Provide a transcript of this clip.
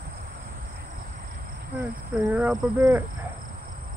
Let's bring her up a bit.